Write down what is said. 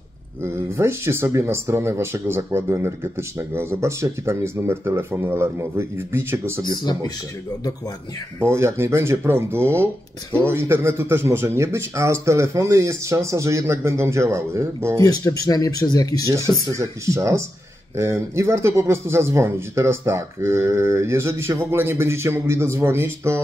Wejdźcie sobie na stronę waszego zakładu energetycznego, zobaczcie, jaki tam jest numer telefonu alarmowy i wbijcie go sobie w komórkę. Zapiszcie go, dokładnie. Bo jak nie będzie prądu, to internetu też może nie być, a z telefony jest szansa, że jednak będą działały. Bo jeszcze przynajmniej przez jakiś czas. Jeszcze przez jakiś czas. I warto po prostu zadzwonić. I teraz tak, jeżeli się w ogóle nie będziecie mogli dodzwonić, to